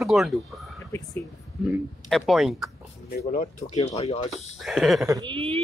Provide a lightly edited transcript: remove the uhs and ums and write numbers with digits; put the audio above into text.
Going to? Epic save. Epoink. मेरे को लगा थुके भाई आज।